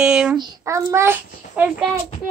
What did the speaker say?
Mama.